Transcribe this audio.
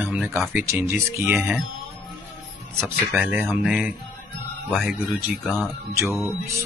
हमने काफ़ी चेंजेस किए हैं। सबसे पहले हमने वाहेगुरु जी का जो।